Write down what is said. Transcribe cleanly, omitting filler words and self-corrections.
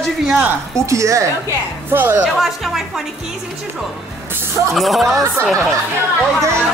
Adivinhar o que é? Eu quero. Fala. Eu acho que é um iPhone 15 e um tijolo. Nossa! Alguém?